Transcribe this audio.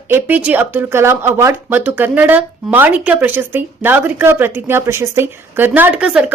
APJ Abdul Kalam award ಮತ್ತು ಕನ್ನಡ ಮಾಣಿಕ್ಯ ಪ್ರಶಸ್ತಿ, ನಾಗರಿಕ ಪ್ರತಿಜ್ಞಾ ಪ್ರಶಸ್ತಿ, ಕರ್ನಾಟಕ ಸರ್ಕಾರ.